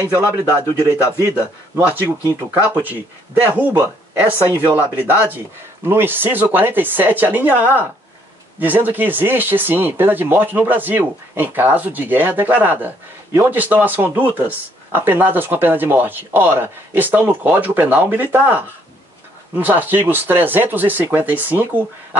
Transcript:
Inviolabilidade do direito à vida, no artigo 5º caput, derruba essa inviolabilidade no inciso 47, alínea A, dizendo que existe, sim, pena de morte no Brasil, em caso de guerra declarada. E onde estão as condutas apenadas com a pena de morte? Ora, estão no Código Penal Militar, nos artigos 355 a